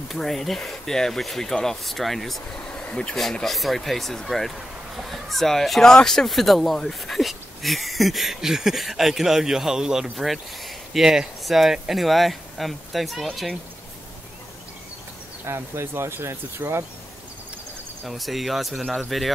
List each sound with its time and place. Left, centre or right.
0.1 s speech: centre
2.7 s a sound: centre
3.2 s speech: centre
15.4 s speech: right
18.0 s speech: centre